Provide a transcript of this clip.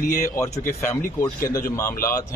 लिए और चूँकि फैमिली कोर्ट के अंदर जो मामलात हैं।